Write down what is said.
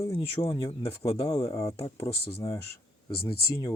Нічого не вкладали, а так просто, знаєш, знецінювали.